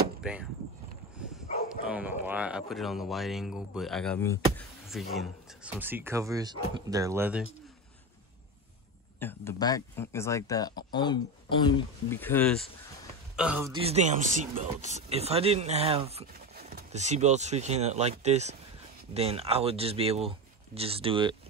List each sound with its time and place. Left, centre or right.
0.2 s speech: centre
1.9 s speech: centre
9.2 s speech: centre
13.4 s speech: centre
13.7 s speech: right